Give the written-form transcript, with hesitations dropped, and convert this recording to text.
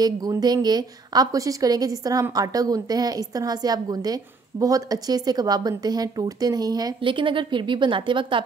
गूंधेंगे। आप कोशिश करेंगे जिस तरह हम आटा गूंदते हैं इस तरह से आप गूंदें, बहुत अच्छे से कबाब बनते हैं, टूटते नहीं हैं। लेकिन अगर फिर भी बनाते वक्त।